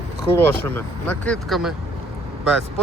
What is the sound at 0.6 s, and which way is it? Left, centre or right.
Speech, centre.